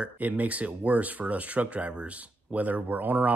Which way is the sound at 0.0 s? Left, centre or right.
Right.